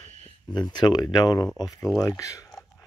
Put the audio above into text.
And then tilt it down off the legs.